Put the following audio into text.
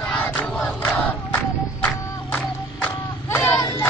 عدو الله.